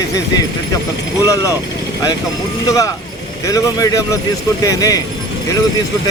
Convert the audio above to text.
చేసేసి ప్రతి ఒక్క స్కూళ్ళల్లో ఆ యొక్క ముందుగా తెలుగు మీడియంలో తీసుకుంటేనే, తెలుగు తీసుకుంటే.